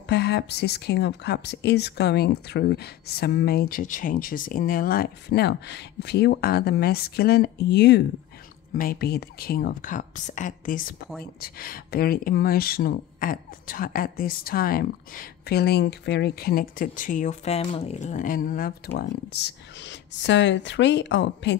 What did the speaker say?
Perhaps this King of Cups is going through some major changes in their life. Now, if you are the masculine, you may be the King of Cups at this point. Very emotional at this time, feeling very connected to your family and loved ones. So Three of